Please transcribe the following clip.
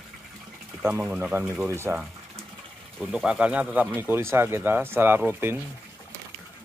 Kita menggunakan mikorisa. Untuk akarnya tetap mikorisa kita secara rutin.